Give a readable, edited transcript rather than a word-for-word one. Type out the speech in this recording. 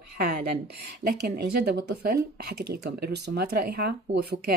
حالا. لكن الجدة والطفل حكيت لكم الرسومات رائعة، هو فكاهي.